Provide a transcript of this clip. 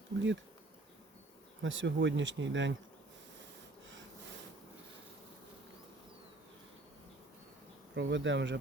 Плід на сьогоднішній день. Проведемо вже.